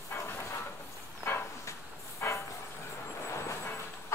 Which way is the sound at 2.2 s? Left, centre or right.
Left.